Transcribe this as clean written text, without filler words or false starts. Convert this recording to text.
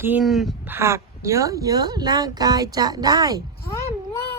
กินผักเยอะๆ ร่างกายจะได้ แข็งแร